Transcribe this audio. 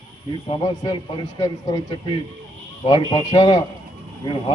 మీ సమస్యలు పరిష్కరిస్తారని చెప్పి వారి పక్షాన నేను.